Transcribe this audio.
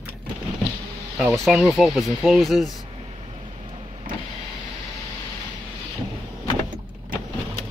Power sunroof opens and closes.